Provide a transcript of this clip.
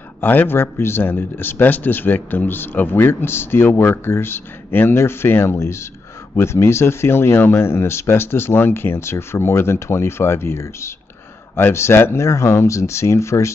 I have represented asbestos victims of Weirton Steel workers and their families with mesothelioma and asbestos lung cancer for more than 25 years. I have sat in their homes and seen firsthand.